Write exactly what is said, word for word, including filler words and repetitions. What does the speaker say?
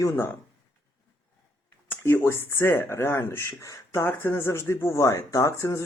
І ось це реальнощі. Так, це не завжди буває, так, це не завжди.